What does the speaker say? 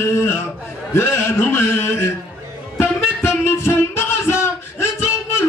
Ye anume. Tami tam fumbaza, nzo.